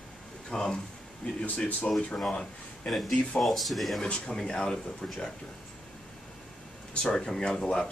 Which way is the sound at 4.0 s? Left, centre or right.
Centre.